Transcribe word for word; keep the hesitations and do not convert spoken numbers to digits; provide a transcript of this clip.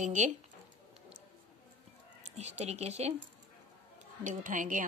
लेंगे इस तरीके से, उठाएंगे।